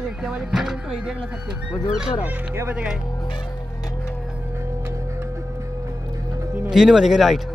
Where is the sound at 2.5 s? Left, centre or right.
Right.